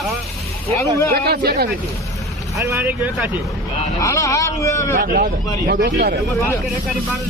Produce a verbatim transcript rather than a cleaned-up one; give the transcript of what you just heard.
એકાસી એકાસી. હાલ વારે ગયો એકાસી. હાલો, હારું હે હવે. મારો દોસ્તાર. એકાસી બાર.